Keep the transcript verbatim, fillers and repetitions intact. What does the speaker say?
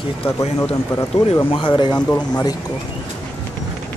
Aquí está cogiendo temperatura y vamos agregando los mariscos.